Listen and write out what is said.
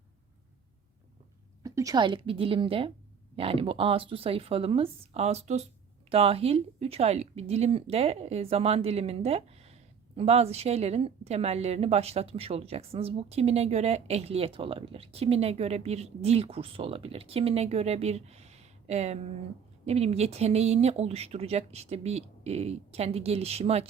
3 aylık bir dilimde, yani bu Ağustos ayı falımız Ağustos dahil 3 aylık bir dilimde, zaman diliminde bazı şeylerin temellerini başlatmış olacaksınız. Bu kimine göre ehliyet olabilir, kimine göre bir dil kursu olabilir, kimine göre bir ne bileyim yeteneğini oluşturacak işte bir kendi gelişimi.